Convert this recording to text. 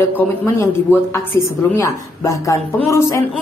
Komitmen yang dibuat aksi sebelumnya. Bahkan pengurus NU.